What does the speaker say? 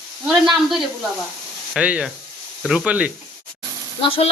মোরে নাম ধরে বুলাবা। এই রূপালী। মশলা।